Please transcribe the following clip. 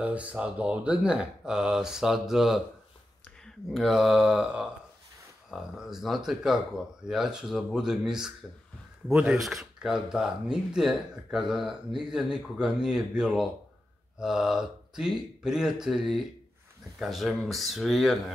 Sad ovde ne. Sad, znate kako, ja ću da budem iskren. Budi iskren. Kada nigde nikoga nije bilo, ti prijatelji, ne kažem svi, jer ne.